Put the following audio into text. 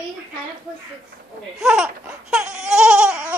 The platypus looks old.